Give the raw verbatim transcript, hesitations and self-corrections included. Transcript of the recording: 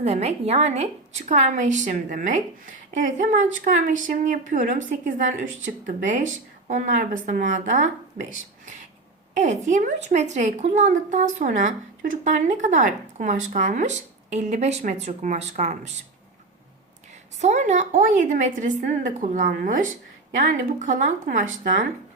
Demek. Yani çıkarma işlemi demek. Evet, hemen çıkarma işlemini yapıyorum. sekizden üç çıktı beş. Onlar basamağı da beş. Evet, yirmi üç metreyi kullandıktan sonra çocuklar ne kadar kumaş kalmış? elli beş metre kumaş kalmış. Sonra on yedi metresini de kullanmış. Yani bu kalan kumaştan